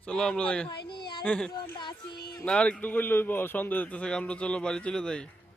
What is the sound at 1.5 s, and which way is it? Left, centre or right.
Speech, left.